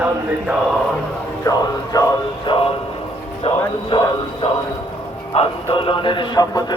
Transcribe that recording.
চল চল চল চল চল চল চল, আন্দোলনের শপথ।